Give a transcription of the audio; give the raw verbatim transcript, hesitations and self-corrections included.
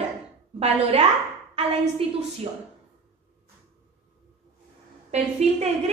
Valorar a la institución. Perfil de